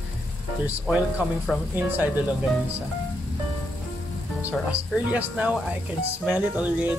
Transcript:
There's oil coming from inside the longganisa. So as early as now, I can smell it already.